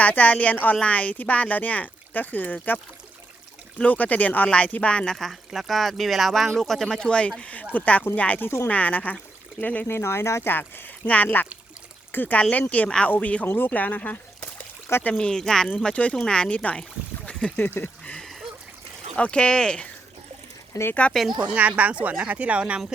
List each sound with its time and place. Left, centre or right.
0.0 s a woman's voice: left
5.1 s a woman's voice: centre; by 9.8 s left
9.8 s speech: left
10.5 s a woman's voice: left
15.2 s speech: centre; by 18.1 s left
19.1 s speech: centre
21.1 s speech: centre
21.4 s speech: centre